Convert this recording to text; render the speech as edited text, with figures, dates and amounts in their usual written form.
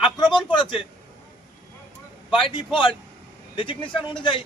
আক্রমণ করেছে, by default designation অনুযায়ী।